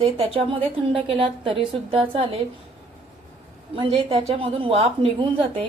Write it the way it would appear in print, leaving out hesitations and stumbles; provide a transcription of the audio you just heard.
त्याच्यामध्ये थंड केला तरीसुद्धा चालेल, म्हणजे त्याच्यामधून वाफ निघून जाते.